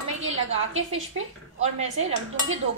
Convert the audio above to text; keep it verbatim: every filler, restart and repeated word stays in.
मैं ये लगा के फिश पे और मैं इसे रख दूंगी दो।